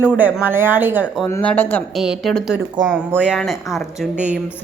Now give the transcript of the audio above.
മലയാളികൾ ഒന്നടങ്കം ഏറ്റെടുത്തൊരു കോംബോയാണ് അർജുന്റെയും.